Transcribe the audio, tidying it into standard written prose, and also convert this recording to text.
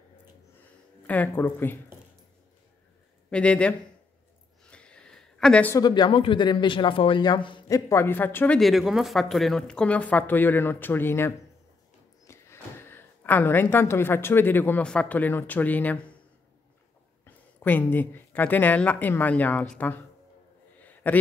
Eccolo qui, vedete? Adesso dobbiamo chiudere invece la foglia e poi vi faccio vedere come ho fatto io le noccioline. Allora, intanto vi faccio vedere come ho fatto le noccioline. Quindi catenella e maglia alta.